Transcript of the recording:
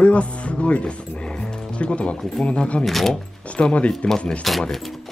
れはすごいですね。ということは、ここの中身も下まで行ってますね、下まで。